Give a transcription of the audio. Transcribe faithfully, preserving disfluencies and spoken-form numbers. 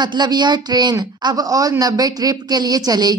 मतलब यह ट्रेन अब और नब्बे ट्रिप के लिए चलेगी।